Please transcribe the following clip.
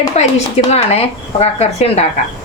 പരീക്ഷിക്കുന്നതാണേ. അപ്പോൾ കക്കയിറച്ചി ഉണ്ടാക്കാം.